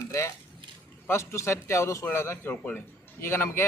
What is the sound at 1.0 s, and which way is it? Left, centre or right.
A man's voice, left.